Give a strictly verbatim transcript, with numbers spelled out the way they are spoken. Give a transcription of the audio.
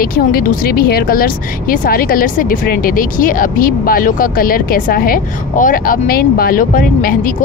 देखे होंगे दूसरे भी हेयर कलर्स, ये सारे कलर से डिफरेंट है। देखिए अभी बालों का कलर कैसा है और अब मैं इन बालों पर इन मेहंदी को।